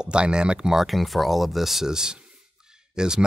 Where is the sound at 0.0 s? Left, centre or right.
Right.